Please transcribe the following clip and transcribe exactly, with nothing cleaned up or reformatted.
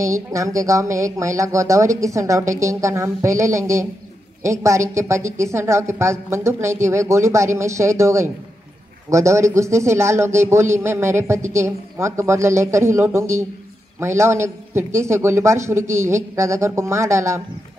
एक नाम के गांव में एक महिला गोदावरी किशन राव टेके, इनका नाम पहले लेंगे। एक बार इनके पति किशन राव के पास बंदूक नहीं थी, वे गोलीबारी में शहीद हो गई। गोदावरी गुस्से से लाल हो गई, बोली, मैं मेरे पति के मौत का बदला लेकर ही लौटूंगी। महिलाओं ने खिड़की से गोलीबारी शुरू की, एक रजाकार को मार डाला।